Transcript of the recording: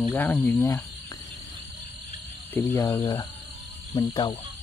Khá là nhiều nha. Thì bây giờ mình cầu.